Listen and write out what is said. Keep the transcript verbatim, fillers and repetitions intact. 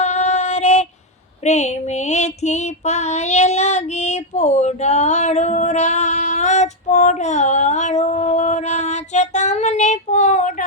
રે. પ્રેમેથી પાયે લાગી પોઢાડો રાજ, પોઢાડો રાજ, તમને પોઢ.